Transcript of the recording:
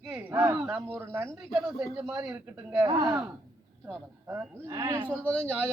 நாம் ஒரு நன்றி கடன் செஞ்ச மாதிரி இருக்கட்டுங்க. நீ சொல்வது நியாயம்.